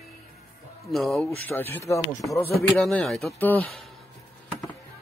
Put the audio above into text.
No už aj všetko mám už porozebírané, aj toto.